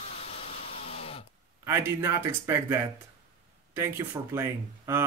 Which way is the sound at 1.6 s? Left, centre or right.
Centre.